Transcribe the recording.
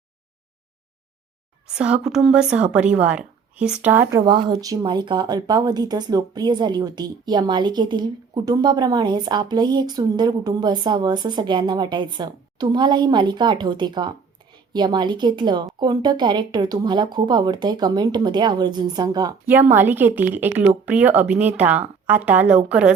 सहकुटुंब सहपरिवार ही स्टार प्रवाहची मालिका अल्पावधीतच लोकप्रिय झाली होती. या मालिकेतील कुटुंबाप्रमाणेच आपलंही एक सुंदर कुटुंब असावं असं सगळ्यांना वाटायचं. तुम्हाला ही मालिका आठवते का? या मालिकेतलं कोणतं कॅरेक्टर तुम्हाला खूप आवडतंय? कमेंटमध्ये आवर्जून सांगा. या मालिकेतील एक लोकप्रिय अभिनेता आता लवकरच.